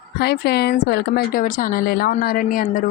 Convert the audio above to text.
Hi friends, welcome back to our channel. ఎలా ఉన్నారండి అందరూ?